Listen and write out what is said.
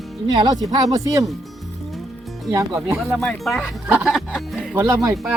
อีแม่เราสิพามาซิม อิหยังก่อนแม่ ผลไม้ป่า ผลไม้ป่า